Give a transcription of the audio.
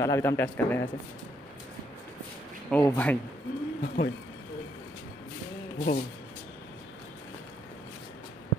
वाला, अभी तो हम टेस्ट कर रहे हैं वैसे। ओ भाई ओ।